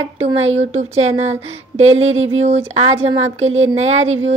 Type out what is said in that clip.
To my YouTube channel daily reviews. आज हम आपके लिए नया रिव्यू।